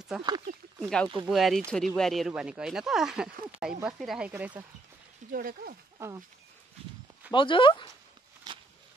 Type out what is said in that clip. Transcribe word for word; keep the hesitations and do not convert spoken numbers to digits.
गाउँको बुहारी छोरी बुहारीहरू भनेको होइन त, भाइ बसिराखेको रहेछ। जोडेको। अँ भाउजू।